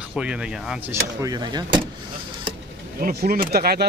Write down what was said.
Qilib qo'ygan ekan, ancha ish qilib qo'ygan ekan. Buni pulini bitta qaytarib.